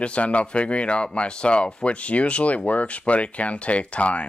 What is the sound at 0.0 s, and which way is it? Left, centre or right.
Speech, left.